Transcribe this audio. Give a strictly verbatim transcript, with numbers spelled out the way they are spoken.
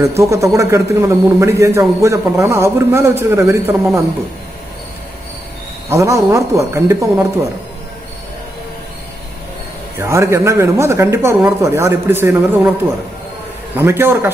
தூக்கத்தை கூட கெடுத்துக்கணும் அந்த மூணு மணிக்கு ஏஞ்சி அவங்க பூஜை பண்றாங்கன்னா அவர் மேல வச்சிருக்கிற வெறித்தனமான அன்பு, அதெல்லாம் அவர் உணர்த்துவார், கண்டிப்பா உணர்த்துவார். யாருக்கு என்ன வேணுமோ அதை கண்டிப்பா அவர் உணர்த்துவார். யார் எப்படி செய்யணுங்கிறத உணர்த்துவார். நமக்கே ஒரு கஷ்டம்.